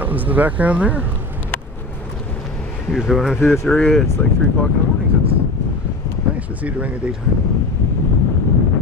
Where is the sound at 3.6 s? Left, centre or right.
Left.